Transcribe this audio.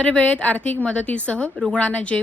वेळेत आर्थिक मदतीसह रुग्णांना.